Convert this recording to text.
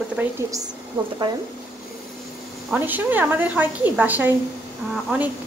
করতে পারি, টিপস বলতে পারেন। অনেক সময় আমাদের হয় কি, বাসায় অনেক